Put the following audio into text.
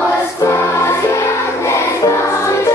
Was quiet.